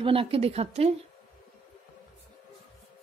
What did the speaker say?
बना के दिखाते हैं।